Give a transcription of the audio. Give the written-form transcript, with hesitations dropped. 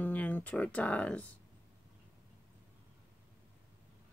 Onion tortas.